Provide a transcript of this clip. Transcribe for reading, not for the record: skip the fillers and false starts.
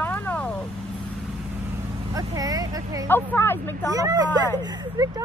McDonald's. Okay. Oh, fries. McDonald's fries.